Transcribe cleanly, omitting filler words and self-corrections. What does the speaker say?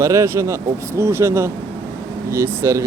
Збережена, обслужена, є сервіс.